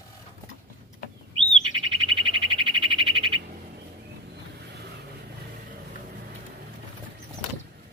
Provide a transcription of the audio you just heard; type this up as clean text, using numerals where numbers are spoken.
(no speech)